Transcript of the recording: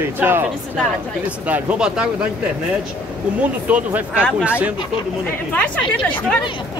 Tchau, felicidade. Tchau, felicidade. Vou botar na internet, o mundo todo vai ficar conhecendo todo mundo aqui. Vai saber da história?